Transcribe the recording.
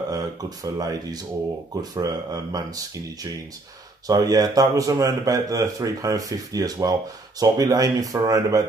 good for ladies or good for a man's skinny jeans. So yeah, that was around about the £3.50 as well. So I'll be aiming for around about